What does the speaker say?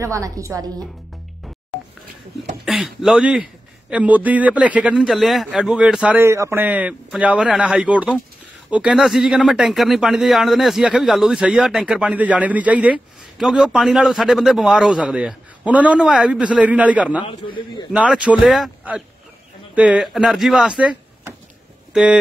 रवाना की जा रही हैं। ਲਓ ਜੀ, ਇਹ ਮੋਦੀ ਦੇ ਭੁਲੇਖੇ ਕੱਢਣ ਚੱਲੇ ਆ ਐਡਵੋਕੇਟ ਸਾਰੇ ਆਪਣੇ ਪੰਜਾਬ ਹਰਿਆਣਾ ਹਾਈ ਕੋਰਟ ਤੋਂ। ਉਹ ਕਹਿੰਦਾ ਸੀ ਜੀ, ਕਹਿੰਦਾ ਮੈਂ ਟੈਂਕਰ ਨਹੀਂ ਪਾਣੀ ਦੇ ਜਾਣ ਦੇਣੇ। ਅਸੀਂ ਆਖਿਆ ਵੀ ਗੱਲ ਉਹਦੀ ਸਹੀ ਆ, ਟੈਂਕਰ ਪਾਣੀ ਦੇ ਜਾਣੇ ਵੀ ਨਹੀਂ ਚਾਹੀਦੇ, ਕਿਉਂਕਿ ਉਹ ਪਾਣੀ ਨਾਲ ਸਾਡੇ ਬੰਦੇ ਬਿਮਾਰ ਹੋ ਸਕਦੇ ਆ। ਹੁਣ ਉਹਨਾਂ ਨੂੰ ਨਵਾਇਆ ਵੀ ਬਿਸਲੇਰੀ ਨਾਲ ਹੀ ਕਰਨਾ, ਨਾਲ ਛੋਲੇ ਆ ਤੇ એનર્ਜੀ ਵਾਸਤੇ ਤੇ।